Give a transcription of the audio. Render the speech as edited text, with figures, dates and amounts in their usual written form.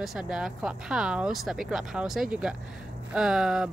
Terus ada clubhouse, tapi clubhouse-nya juga.